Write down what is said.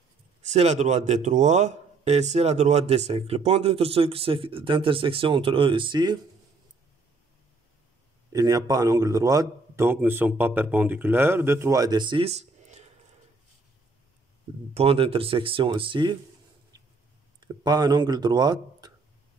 C'est la droite D3 et c'est la droite D5. Le point d'intersection entre eux ici, il n'y a pas un angle droit, donc ne sont pas perpendiculaires. D3 et D6. Point d'intersection ici, pas un angle droit.